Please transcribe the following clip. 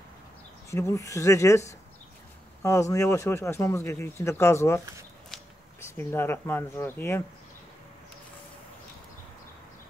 Şimdi bunu süzeceğiz. Ağzını yavaş yavaş açmamız gerekiyor. İçinde gaz var. Bismillahirrahmanirrahim.